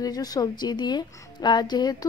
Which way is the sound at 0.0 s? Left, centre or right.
Left.